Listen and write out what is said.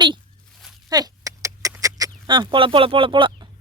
ஹே, ஆ போலாம் போலாம் போலாம் போலாம்.